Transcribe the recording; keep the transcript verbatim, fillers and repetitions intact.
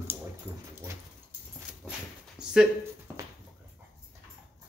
Boy, good boy. Okay. Sit.